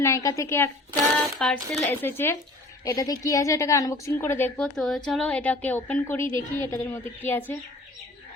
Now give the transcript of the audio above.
নাইকা থেকে একটা পার্সেল এসেছে, এটাতে কি আছে এটাকে আনবক্সিং করে দেখবো। তো চলো এটাকে ওপেন করি, দেখি এটাদের মধ্যে কি আছে।